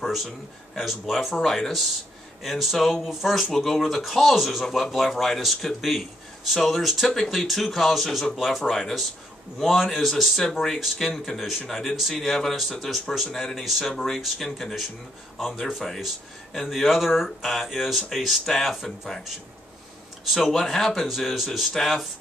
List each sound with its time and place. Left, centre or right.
0.0 s a sound: centre
0.7 s speech: centre
20.3 s speech: centre